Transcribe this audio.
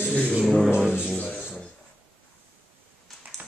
To you, Lord Jesus Christ.